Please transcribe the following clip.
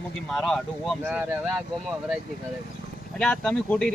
કે મારો આઢું ઓમ છે. ના રે, હવે આ ગોમો અવરાય જ નહીં ખરેખર. એટલે આ તમે ખોટી.